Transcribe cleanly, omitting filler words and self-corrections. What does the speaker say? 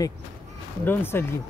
Don't sell you.